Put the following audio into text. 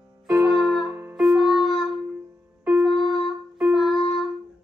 Fa, fa, fa, fa.